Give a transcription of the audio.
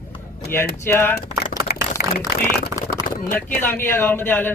यांच्या स्मृती नक्कीच आम्ही या गावामध्ये आल्या.